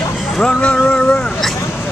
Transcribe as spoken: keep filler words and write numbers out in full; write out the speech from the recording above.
Run, run, run, run.